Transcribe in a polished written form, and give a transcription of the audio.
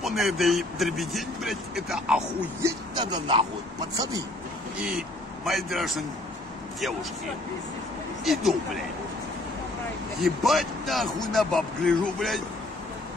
Этой дребедень, блядь, это охуеть надо нахуй, пацаны и мои Russian девушки. Иду, блядь. Ебать нахуй на баб гляжу, блядь.